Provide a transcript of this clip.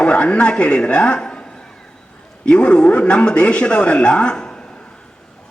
ಅವ್ರ ಅಣ್ಣ ಕೇಳಿದ್ರ, ಇವರು ನಮ್ಮ ದೇಶದವರಲ್ಲ.